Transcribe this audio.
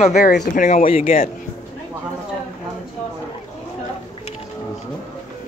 It varies depending on what you get.